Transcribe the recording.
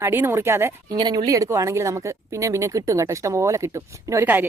അടിയിൽ നിന്ന് മുറിക്കാതെ ഇങ്ങനെ ഞുള്ളി എടുക്കുവാണെങ്കിൽ നമുക്ക് പിന്നെ പിന്നെ കിട്ടും കേട്ടോ, ഇഷ്ടംപോലെ കിട്ടും. പിന്നെ ഒരു കാര്യം,